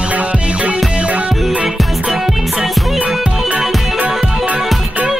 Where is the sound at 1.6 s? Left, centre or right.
Centre.